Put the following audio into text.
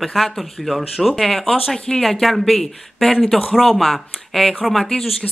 pH των χειλιών σου. Όσα χείλια κι αν μπει, παίρνει το χρώμα, χρωματίζει.